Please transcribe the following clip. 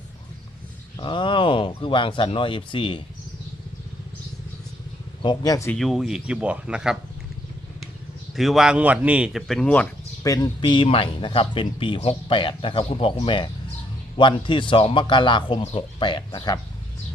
อ้าวคือวางสันเนาะ FC 6ยังสิอยู่อีกอยู่บ่นะครับ ถือว่างวดนี้จะเป็นงวดเป็นปีใหม่นะครับ เป็นปี 68 นะครับ คุณพ่อคุณแม่ วันที่ 2 มกราคม 68 นะครับ